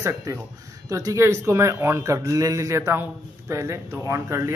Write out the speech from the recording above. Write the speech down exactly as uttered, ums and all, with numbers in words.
सकते हो। तो ठीक है, इसको मैं ऑन कर ले लेता हूँ पहले, तो ऑन कर लिया।